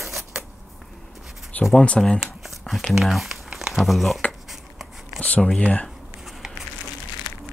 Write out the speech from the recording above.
So once I'm in, I can now have a look. So yeah.